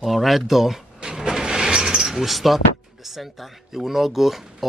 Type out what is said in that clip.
or right door will stop in the center. It will not go